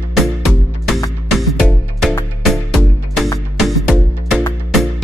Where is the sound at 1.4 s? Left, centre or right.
Centre.